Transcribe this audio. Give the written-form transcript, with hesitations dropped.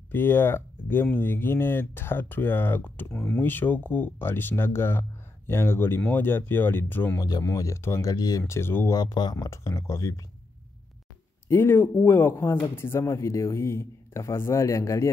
Pia game nyingine tatu ya mwisho huku alishindaga Yanga goli 1, pia walidraw 1-1. Tuangalie mchezo huu hapa matokeo kwa vipi. Ili uwe wa kwanza kutizama video hii, tafadhali angalia.